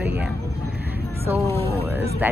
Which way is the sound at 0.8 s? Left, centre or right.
Right.